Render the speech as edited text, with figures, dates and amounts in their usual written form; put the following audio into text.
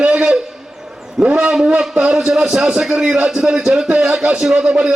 136 ಜನ ಶಾಸಕರು ಈ ರಾಜ್ಯದಲ್ಲಿ ಜನತೆ ಯಾಕೆ ಆಶೀರ್ವಾದ ಮಾಡಿ?